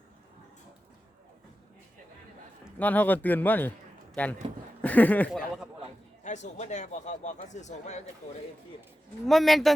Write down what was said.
นอนเขาก็ตื่นบ่นี่จัน โอ้เราครับโอ้เรา ให้ส่งมาแน่บอกเขาซื้อส่งมามันจะโตได้เอ็มพี มันแม่นตั้ง